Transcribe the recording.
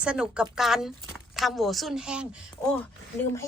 สนุกกับการทำโหวซุ่นแห้ง โอ้ ลืมให้